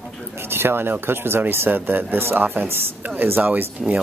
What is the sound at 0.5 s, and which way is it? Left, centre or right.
Speech, right.